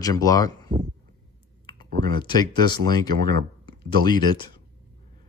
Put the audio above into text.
Block. We're going to take this link and we're going to delete it.